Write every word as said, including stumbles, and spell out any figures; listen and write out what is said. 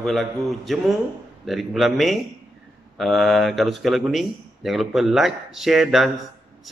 Lagu Jemu dari kumpulan May. Uh, kalau suka lagu ni, jangan lupa like, share dan